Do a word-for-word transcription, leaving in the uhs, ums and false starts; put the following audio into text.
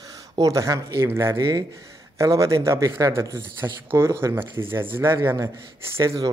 Orada həm evləri, əlavə də indi obyektlər də düzdür çəkib qoyuruq, hörmətli izləyicilər. Yəni istəyirsiniz.